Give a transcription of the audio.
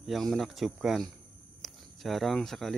Yang menakjubkan. Jarang sekali.